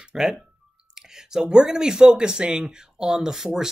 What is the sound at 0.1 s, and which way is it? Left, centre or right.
Speech, centre.